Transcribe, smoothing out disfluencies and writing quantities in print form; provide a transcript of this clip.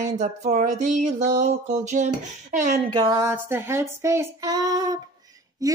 Up for the local gym and got the Headspace app.